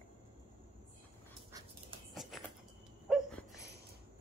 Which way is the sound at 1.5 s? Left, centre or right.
Centre.